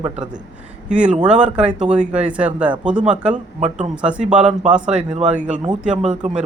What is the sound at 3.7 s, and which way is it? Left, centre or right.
Speech, centre.